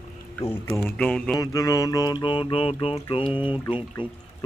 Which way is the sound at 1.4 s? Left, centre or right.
Centre.